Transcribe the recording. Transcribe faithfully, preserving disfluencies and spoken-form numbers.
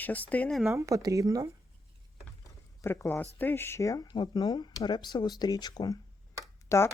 Частини нам потрібно прикласти ще одну репсову стрічку. Так.